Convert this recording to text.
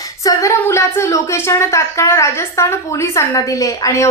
सदर मुलाचं लोकेशन तात्काळ राजस्थान पोलिसांना दिले आणि.